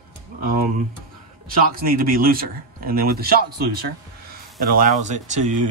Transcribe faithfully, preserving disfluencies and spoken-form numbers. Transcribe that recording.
Um, shocks need to be looser. And then with the shocks looser, it allows it to